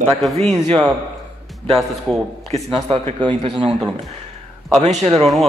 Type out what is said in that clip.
Dacă vii în ziua de astăzi cu o chestie din asta, cred că impresionează mai multă lume. Avem și aileronul.